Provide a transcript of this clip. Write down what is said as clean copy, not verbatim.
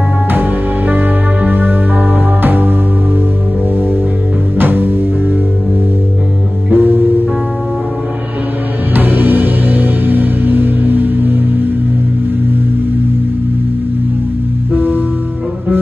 (no speech)